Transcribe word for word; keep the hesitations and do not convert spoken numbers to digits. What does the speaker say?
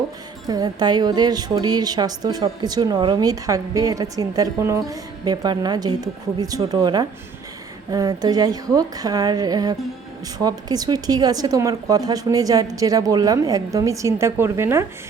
তাই ওদের শরীর স্বাস্থ্য সব কিছু নরমই থাকবে, এটা চিন্তার কোনো ব্যাপার না, যেহেতু খুবই ছোট ওরা। তো যাই হোক, আর সব কিছুই ঠিক আছে। তোমার কথা শুনে যা যেটা বললাম, একদমই চিন্তা করবে না।